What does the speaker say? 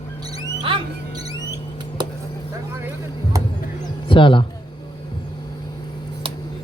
चला.